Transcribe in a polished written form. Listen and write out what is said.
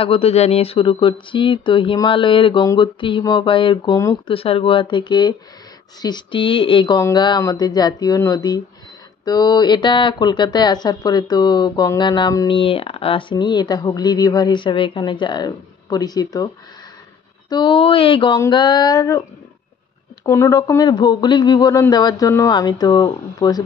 স্বাগত জানিয়ে শুরু করছি। তো হিমালয়ের গঙ্গোত্রী হিমবাহের গোমুখ তুষার গুহা থেকে সৃষ্টি এই গঙ্গা আমাদের জাতীয় নদী। তো এটা কলকাতায় আসার পরে তো গঙ্গা নাম নিয়ে আসিনি, এটা হুগলি রিভার হিসাবে এখানে পরিচিত। তো এই গঙ্গার কোনো রকমের ভৌগোলিক বিবরণ দেওয়ার জন্য আমি তো।